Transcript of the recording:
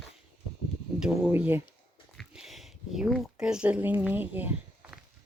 Двоє. Ювка зеленіє.